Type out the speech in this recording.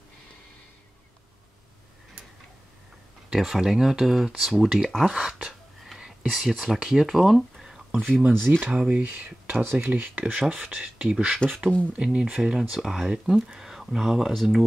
Der verlängerte 2D8 ist jetzt lackiert worden und wie man sieht, habe ich tatsächlich geschafft, die Beschriftung in den Feldern zu erhalten und habe also nur